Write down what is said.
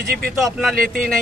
BJP तो अपना लेती ही नहीं।